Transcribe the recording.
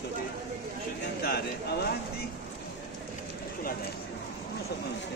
Bisogna andare avanti sulla destra. Non so come.